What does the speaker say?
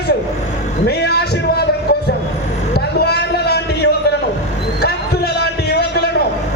మీ ఆశీర్వాదం కోసం తల్వార్ల లాంటి యువకులను, కత్తుల లాంటి యువకులను.